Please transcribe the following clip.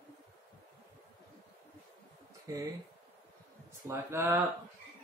Okay, it's like that.